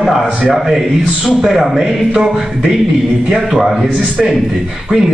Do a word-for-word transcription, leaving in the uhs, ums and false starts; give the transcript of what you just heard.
Antonomasia è il superamento dei limiti attuali esistenti. Quindi